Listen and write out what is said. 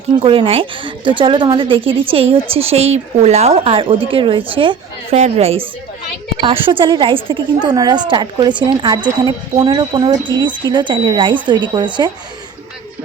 করে নেয়। তো চলো তোমাদের দেখিয়ে দিচ্ছি, এই হচ্ছে সেই পোলাও, আর ওদিকে রয়েছে ফ্রায়েড রাইস। 500 চালের রাইস থেকে কিন্তু ওনারা স্টার্ট করেছিলেন, আর যেখানে 15 15 30 কিলো চালের রাইস তৈরি করেছে।